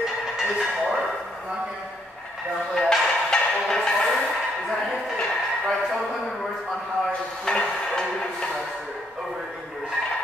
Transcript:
It's hard. I'm not gonna downplay that. But what's harder is I have to write 1,200 words on how I improved over the semester, over English.